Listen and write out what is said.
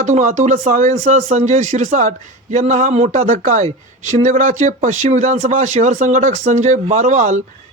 अतुल सावेंसह संजय शिरसाट यांना हा मोठा धक्का आहे. शिंदेगटाचे पश्चिम विधानसभा शहर संघटक संजय बारवाल.